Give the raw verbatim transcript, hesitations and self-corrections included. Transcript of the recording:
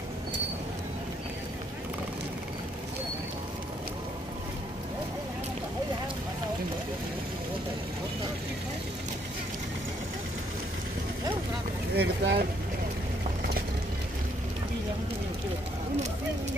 ¿Qué tal?